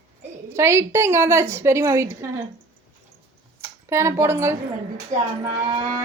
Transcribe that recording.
ஸ்ட்ரைட்டாக இங்கே வந்தாச்சு பெரியம்மா வீட்டுக்கு. பேனை போடுங்கள். வந்துச்சாமா.